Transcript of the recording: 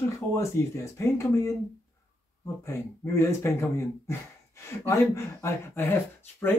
Core, see if there's pain coming in. Not pain, maybe there's pain coming in. I have sprained.